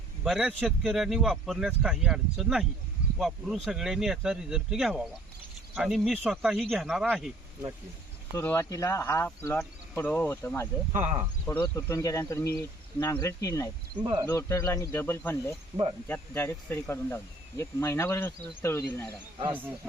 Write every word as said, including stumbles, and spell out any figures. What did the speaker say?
बऱ्याच शेतकऱ्यांनी वापरण्यास काही अडचण नाही. वापरून सगळ्यांनी याचा रिझल्ट घ्यावा आणि मी स्वतःही घेणार आहे. नक्की. सुरुवातीला हा प्लॉट खोडवं होतं माझं. हा हा खोडवं तुटून गेल्यानंतर मी नांगरट केली नाही. बर लोटरला आणि डबल फणले बर आणि त्यात डायरेक्ट सरी काढून लावली. एक महिनाभर तळू दिली नाही रान. असं.